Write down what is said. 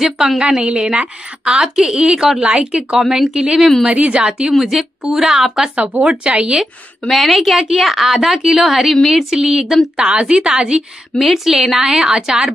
पंगा नहीं लेना है। आपके एक और लाइक के कमेंट के लिए मैं मरी जाती हूँ, मुझे पूरा आपका सपोर्ट चाहिए। मैंने क्या किया, आधा किलो हरी मिर्च ली, एकदम ताज़ी ताज़ी मिर्च लेना है। अचार।